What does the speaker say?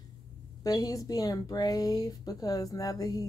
But he's being brave because now that he